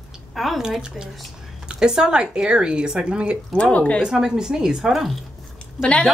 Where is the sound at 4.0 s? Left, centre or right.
Centre.